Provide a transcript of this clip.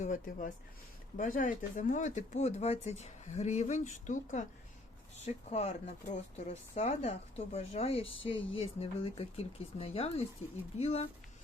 Вас. Бажаєте замовити по 20 гривень штука. Шикарна просто розсада. Хто бажає, ще є невелика кількість наявності і біла.